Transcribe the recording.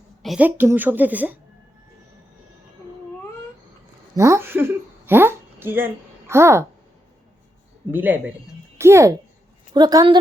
এই দেখ কেমন শব্দ দিতেছে না? হ্যাঁ। কি জান। হ্যাঁ। বিলাই বেড়ে। কি আর পুরো কান্দ।